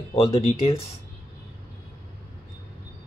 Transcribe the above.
All the details.